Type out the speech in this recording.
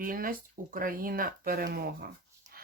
Стабільність, Україна, перемога.